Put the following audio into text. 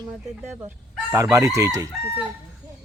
আমাদের দেবর। তার বাড়ি তো এইটাই। জি।